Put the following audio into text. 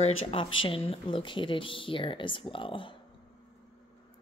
Option located here as well.